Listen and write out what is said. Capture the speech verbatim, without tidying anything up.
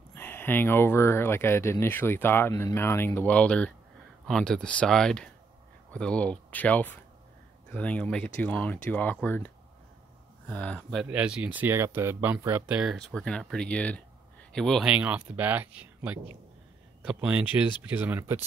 hang over like I had initially thought, and then mounting the welder onto the side with a little shelf, because I think it'll make it too long and too awkward. Uh, but as you can see, I got the bumper up there. It's working out pretty good. It will hang off the back like a couple inches because I'm gonna put